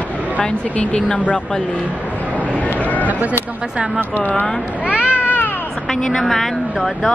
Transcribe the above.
Kain si King King ng broccoli. Tapos itong kasama ko, sa kanya naman, Dodo.